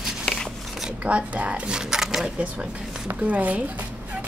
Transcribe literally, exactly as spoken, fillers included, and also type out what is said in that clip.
So I got that, and I like this one 'cause it's gray.